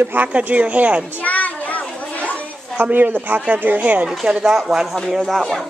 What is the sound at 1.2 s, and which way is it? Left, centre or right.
Children playing, left.